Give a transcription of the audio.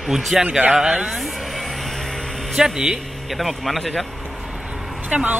Hujan, guys. Jadi kita mau kemana sih, Chan? Kita mau